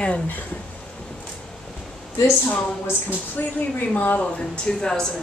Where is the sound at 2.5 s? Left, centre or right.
Left.